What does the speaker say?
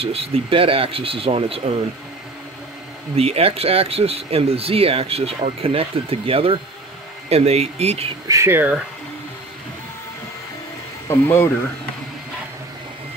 The bed axis is on its own. The x-axis and the z-axis are connected together, and they each share a motor.